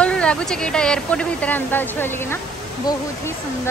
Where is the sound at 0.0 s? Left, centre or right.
Centre.